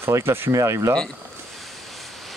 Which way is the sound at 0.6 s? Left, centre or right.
Right.